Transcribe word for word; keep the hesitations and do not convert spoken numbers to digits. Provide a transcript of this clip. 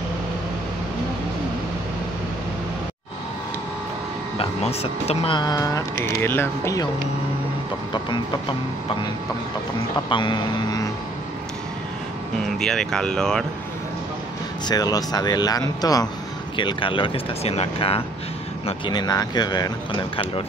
Vamos a tomar el avión. Pam, pam, pam, pam, pam, pam, pam, pam, pam, pam. Un día de calor. Se los adelanto que el calor que está haciendo acá no tiene nada que ver con el calor.